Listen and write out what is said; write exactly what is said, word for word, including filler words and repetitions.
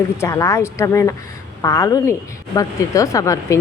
చాలా ఇష్టమైన పాలుని భక్తితో సమర్పించారు.